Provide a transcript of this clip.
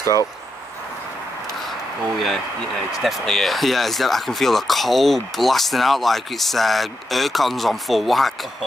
Go. Oh yeah, it's definitely it. Yeah, I can feel the cold blasting out like it's aircon's on full whack.